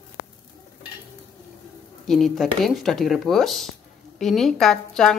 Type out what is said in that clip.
Ini daging sudah direbus. Ini kacang.